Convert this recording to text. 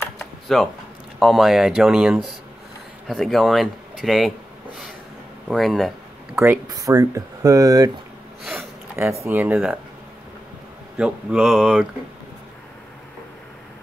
So, all my Johnians, how's it going today? We're in the Grapefruit Hood. That's the end of the jump vlog.